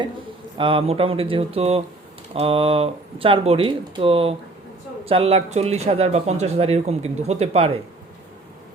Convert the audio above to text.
মোটামুটি যেহেতু 4 ভরি, তো 4,40,000 বা 50,000 এরকম কিন্তু হতে পারে।